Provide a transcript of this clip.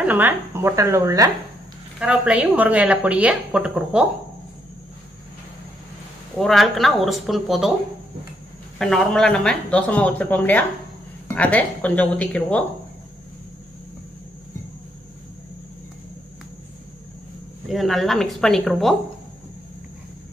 நம்ம போட்டலில் உள்ள கருவேப்பிலையும் முருங்கை இலை பொடியை போட்டுக்கிடுவோம். ஒரு ஆளுக்குன்னா ஒரு ஸ்பூன் போதும். இப்போ நார்மலாக நம்ம தோசை மாவு வச்சுருப்போம் இல்லையா, அதை கொஞ்சம் ஊற்றிக்கிடுவோம். இதை நல்லா மிக்ஸ் பண்ணிக்கிடுவோம்.